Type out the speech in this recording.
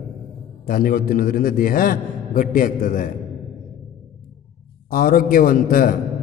ಧಾನ್ಯಗಳು ತಿನ್ನೋದ್ರಿಂದ ದೇಹ ಗಟ್ಟಿಯಾಗ್ತದೆ. ಆರೋಗ್ಯವಂತ.